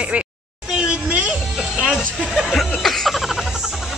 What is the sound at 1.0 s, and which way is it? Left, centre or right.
Music, right.